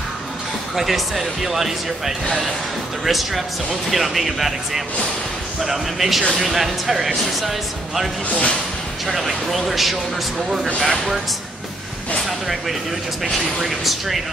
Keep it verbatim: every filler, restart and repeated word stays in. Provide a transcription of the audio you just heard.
Like I said, it'd be a lot easier if I had the wrist strap, so once again, I'm being a bad example. But um, and make sure during that entire exercise, a lot of people try to like roll their shoulders forward or backwards. That's not the right way to do it. Just make sure you bring them straight up.